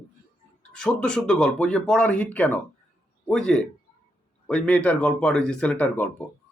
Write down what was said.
সদ্য সদ্য গল্প, ওই যে পড়ার হিট কেন, ওই যে ওই মেয়েটার গল্প আর ওই যে ছেলেটার গল্প।